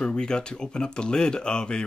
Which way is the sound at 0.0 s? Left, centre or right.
Centre.